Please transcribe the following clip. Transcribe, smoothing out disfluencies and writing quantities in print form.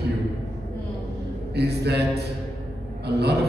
You is that a lot of